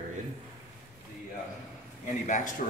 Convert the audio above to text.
Period. The Andy Baxter.